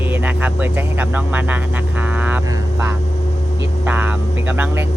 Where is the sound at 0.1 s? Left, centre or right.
Centre.